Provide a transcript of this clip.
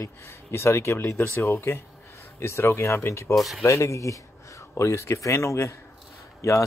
ये सारी केबल इधर से होके इस तरह के यहाँ पे इनकी पावर सप्लाई लगेगी और ये इसके फ़ैन हो गए। यहाँ।